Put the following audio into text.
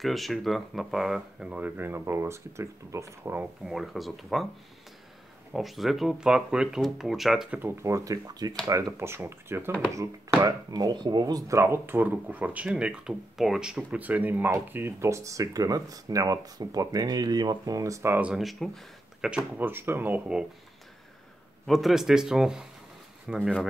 Реших да направя едно ревю на български, тъй като доста хора ме помолиха за това. Общо взето, това, което получавате като отворите кутийката, айде да почнем от кутията. Между другото, това е много хубаво, здраво, твърдо куфарче, не като повечето, които са едни малки, доста се гънат, нямат уплътнение или имат, но не става за нищо. Така че куфарчето е много хубаво. Вътре, естествено, намираме